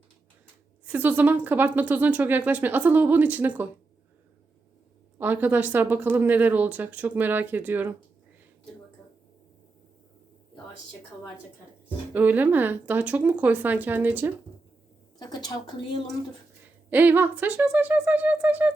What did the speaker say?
Siz o zaman kabartma tozuna çok yaklaşmayın. Ata lavabonun içine koy. Arkadaşlar bakalım neler olacak. Çok merak ediyorum. Dur bakalım. Yavaşça kabaracak arkadaşlar. Öyle mi? Daha çok mu koysan ki anneciğim? Bir dakika çalkalayalım dur. Eyvah. Taşıyor taşıyor taşıyor taşıyor.